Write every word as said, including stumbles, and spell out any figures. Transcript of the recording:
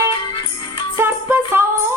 സർപ്പസൗ.